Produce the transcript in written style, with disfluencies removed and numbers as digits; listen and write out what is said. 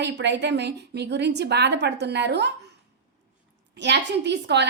ఇప్పుడైతే మీ గురించి బాధపడుతున్నారు. యాక్షన్ తీసుకోవాలి.